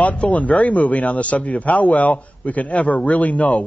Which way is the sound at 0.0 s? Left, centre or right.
Left.